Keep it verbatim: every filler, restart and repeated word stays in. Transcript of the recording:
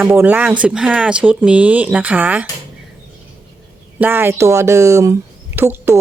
บนล่าง สิบห้า ชุดนี้นะคะ ได้ตัวเดิมทุกตัว